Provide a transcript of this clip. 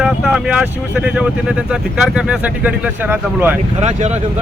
आता आम्ही आज शिवसेनेच्या वतीने त्यांचा धिक्कार करण्यासाठी गडहिंग्लज शहरात जमलो आहे. खरा चेहरा त्यांचा.